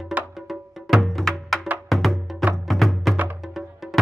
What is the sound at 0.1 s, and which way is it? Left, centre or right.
Music, right.